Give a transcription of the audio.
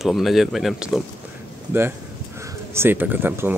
Negyed, vagy nem tudom. De szépek a templomok.